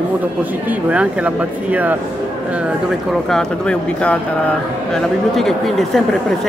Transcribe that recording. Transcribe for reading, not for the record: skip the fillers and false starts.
In modo positivo e anche l'abbazia dove è collocata, dove è ubicata la biblioteca, e quindi è sempre presente.